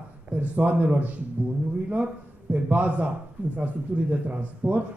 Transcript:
persoanelor și bunurilor pe baza infrastructurii de transport.